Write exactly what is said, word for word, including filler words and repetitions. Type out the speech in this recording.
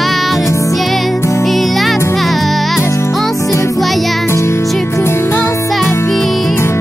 Le ciel et la plage, en ce voyage, je commence à vivre.